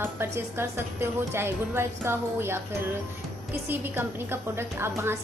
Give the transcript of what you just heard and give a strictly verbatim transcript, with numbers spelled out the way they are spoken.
Purchase कर सकते हो, चाहे गुड वाइब्स का हो या फिर किसी भी कंपनी का प्रोडक्ट आप वहाँ से।